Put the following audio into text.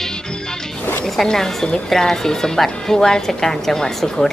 ดิฉันนางสุมิตราศรีสมบัติผู้ว่าราชการจังหวัดสุโข